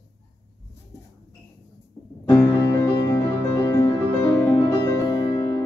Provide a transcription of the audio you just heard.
(no speech)